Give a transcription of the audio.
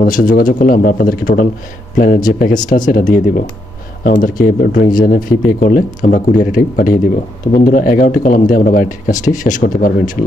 আমাদের সাথে যোগাযোগ করলে আমরা আপনাদেরকে টোটাল প্ল্যানের যে প্যাকেজটা আছে এটা দিয়ে দিব। আমাদেরকে ড্রয়িং ডিজাইনের ফি পে করলে আমরা কুরিয়ার এটাই পাঠিয়ে দিব। তো বন্ধুরা, 11টি কলাম দিয়ে আমরা বাড়িটির কাজটি শেষ করতে পারবো ইনশাল্লাহ।